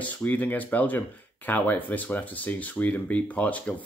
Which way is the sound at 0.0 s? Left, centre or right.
Left.